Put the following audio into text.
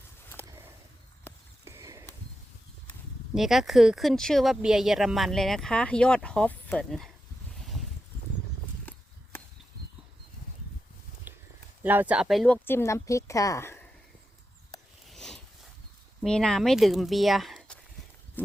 นี่ก็คือขึ้นชื่อว่าเบียร์เยอรมันเลยนะคะ ยอดฮอฟเฟิน เราจะเอาไปลวกจิ้มน้ำพริกค่ะ มีนาไม่ดื่มเบียร์